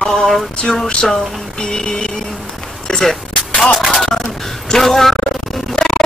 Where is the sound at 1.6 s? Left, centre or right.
Centre.